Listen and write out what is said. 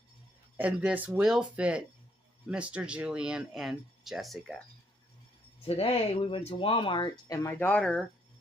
And this will fit Mr. Julian and Jessica. Today we went to Walmart and my daughter